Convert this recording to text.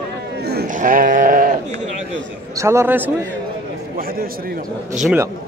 شحال الريسوي؟ 21. جملة.